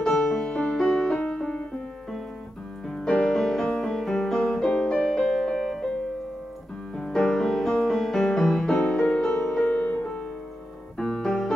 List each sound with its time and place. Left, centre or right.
0.0 s music: centre
2.9 s music: centre
7.0 s music: centre
9.8 s music: left
11.0 s music: centre